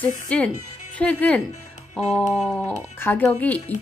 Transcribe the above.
어쨌든 최근 가격이